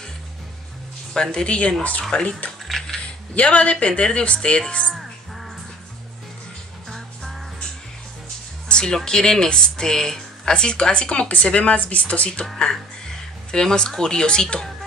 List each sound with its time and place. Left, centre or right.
1.1 s speech: centre
2.7 s mechanisms: centre
3.3 s speech: left
4.9 s crow: centre
8.6 s speech: centre
13.5 s speech: centre